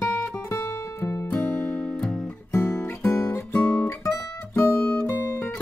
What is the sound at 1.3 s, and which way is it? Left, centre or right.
Music, left.